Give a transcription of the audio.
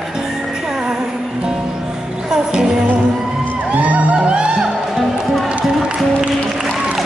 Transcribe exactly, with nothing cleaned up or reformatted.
Kind of you.